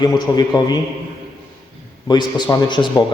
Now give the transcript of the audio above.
Człowiekowi, bo jest posłany przez Boga.